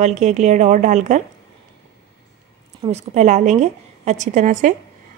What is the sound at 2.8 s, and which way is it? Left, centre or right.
Speech, right.